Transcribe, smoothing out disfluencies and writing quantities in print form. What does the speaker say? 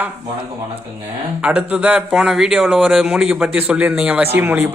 வணக்கம் வணக்கங்க. அடுத்ததா போன வீடியோவில் ஒரு மூலிகை பற்றி சொல்லியிருந்தீங்க, வசிய மூலிகை.